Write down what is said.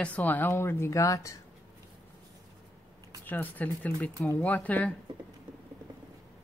So I already got just a little bit more water.